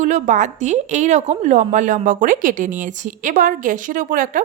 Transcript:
বাদ দিয়ে এই রকম লম্বা লম্বা করে কেটে নিয়েছি। এবার গ্যাসের ওপর একটা